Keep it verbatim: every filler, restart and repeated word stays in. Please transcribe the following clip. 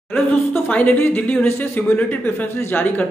Hello दोस्तों, finally Delhi university simulated preference जारी कर।